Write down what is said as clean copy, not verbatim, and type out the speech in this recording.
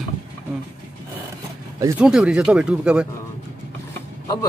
अजी चूंटे भरी तो भाई ट्यूब का। अब।